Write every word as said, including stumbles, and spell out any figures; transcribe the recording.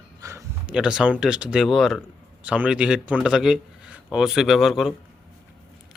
একটা sound test দেবো। আর সামনে যদি হেডফোনটা থাকে অবশ্যই ব্যবহার করো।